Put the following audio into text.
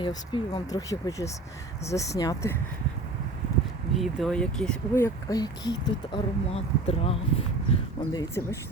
Я вспію вам трохи хоч засняти відео якесь. Ой, а який тут аромат трав. Вон, дивіться, бачите?